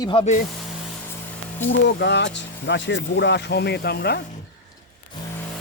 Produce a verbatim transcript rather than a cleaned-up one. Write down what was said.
এইভাবে পুরো গাছ, গাছের গোড়া সমেত আমরা।